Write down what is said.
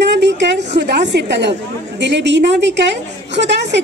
भी कर खुदा से तलब, दिले बीना भी कर खुदा से।